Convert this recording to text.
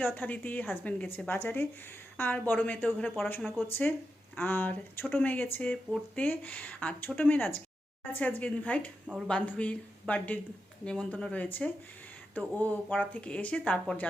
যথারীতি হাজব্যান্ড গেছে বাজারে, আর বড় মেয়ে তো ঘরে পড়াশোনা করছে, আর ছোটো মেয়ে গেছে পড়তে। আর ছোটো মেয়ের আজকে ইনভাইট, ওর বান্ধবীর বার্থডে নেমন্তন্ন রয়েছে, তো ও পড়া থেকে এসে তারপর যাবে।